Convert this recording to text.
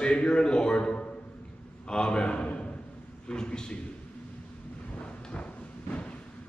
Savior and Lord. Amen. Please be seated.